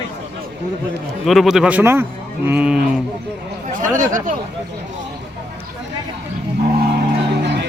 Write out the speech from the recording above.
গরু প্রতি 500 না? হুম।